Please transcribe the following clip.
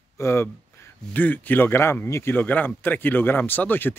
2 kg, 1 kg, 3 kg, sado që.